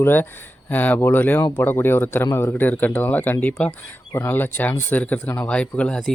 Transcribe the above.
பவுலர்லேயும் போடக்கூடிய ஒரு திறமை இவர்கிட்ட இருக்கின்றதுனால கண்டிப்பாக ஒரு நல்ல சான்ஸ் இருக்கிறதுக்கான வாய்ப்புகள் அதிகம்.